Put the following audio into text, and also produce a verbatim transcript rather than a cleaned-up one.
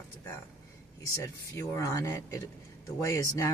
About. He said few are on it. It the way is narrow.